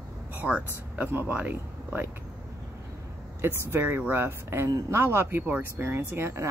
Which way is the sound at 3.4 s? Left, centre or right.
Right.